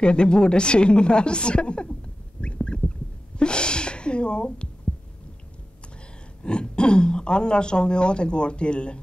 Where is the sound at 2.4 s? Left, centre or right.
Left.